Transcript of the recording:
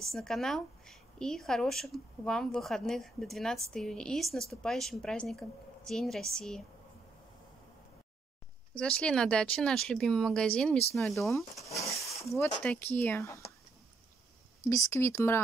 На канал и хороших вам выходных до 12 июня и с наступающим праздником День России. Зашли на дачу, наш любимый магазин «Мясной дом». Вот такие бисквит мрамор.